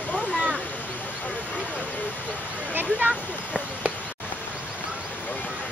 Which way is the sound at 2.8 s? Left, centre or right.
Right.